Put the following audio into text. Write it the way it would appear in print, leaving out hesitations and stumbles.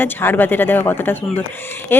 ঝাড়বাতিটা দেখো কতটা সুন্দর।